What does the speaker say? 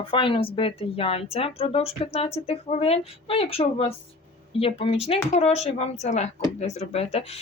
Файно збити яйця впродовж 15 хвилин. Ну, якщо у вас є помічник хороший, вам це легко буде зробити.